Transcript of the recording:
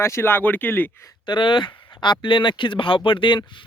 अशी लागवड केली तर आपले नक्कीच भाव पडतील.